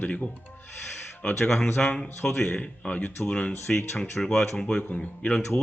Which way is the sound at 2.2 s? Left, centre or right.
Centre.